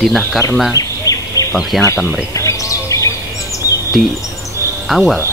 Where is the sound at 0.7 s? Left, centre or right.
Left.